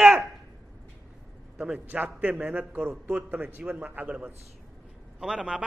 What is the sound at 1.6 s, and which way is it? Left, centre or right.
A man's voice, right.